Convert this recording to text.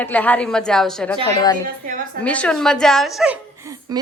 એટલે હારી મજા આવશે રખડવાની. મિશુન મજા આવશે.